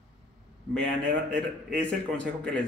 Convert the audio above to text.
Vean, es el consejo que les